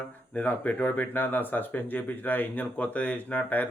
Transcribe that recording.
నేను నాకు పెట్రోల్ పెట్టినా, దాన్ని సస్పెన్షన్ చేయించిన, ఇంజన్ కొత్త చేసిన, టైర్.